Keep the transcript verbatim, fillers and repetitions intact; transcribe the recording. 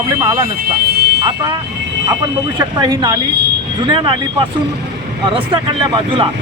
Problem आला नसता. आता आपण बघू शकता, ही नाली जुन्या नालीपासून रस्त्याकडल्या बाजूला.